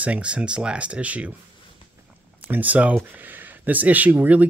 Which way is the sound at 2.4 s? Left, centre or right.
Right.